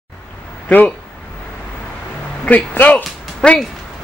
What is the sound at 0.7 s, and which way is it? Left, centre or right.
Speech, centre.